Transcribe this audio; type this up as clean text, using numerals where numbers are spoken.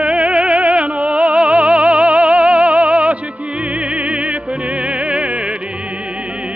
Веночки плели.